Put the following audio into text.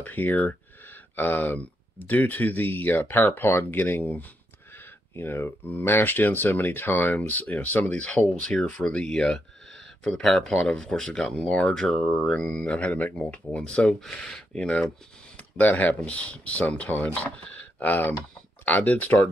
Here, due to the PowerPod getting, you know, mashed in so many times, you know, some of these holes here for the PowerPod, of course, have gotten larger, and I've had to make multiple ones. So, you know, that happens sometimes. I did start